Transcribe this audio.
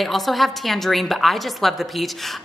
They also have tangerine, but I just love the peach.